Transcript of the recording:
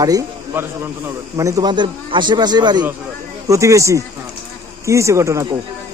বাড়ি? বাড়ি সুকান্তনগর। মানে তোমাদের আশেপাশে বাড়ি, প্রতিবেশী। কি হয়েছে ঘটনা কো?